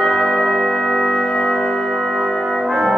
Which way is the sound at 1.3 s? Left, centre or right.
Centre.